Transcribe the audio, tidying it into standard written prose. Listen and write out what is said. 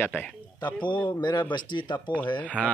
आता है? तापो, मेरा बस्ती तापो है। हाँ।